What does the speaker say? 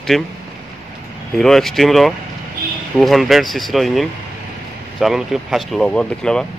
Extreme, hero ଏକ୍ସଟ୍ରିମ୍ର 200 ସିସିର engine. ଚାଲନ୍ତୁ ଟିକେ first logo ଦେଖିନେବା।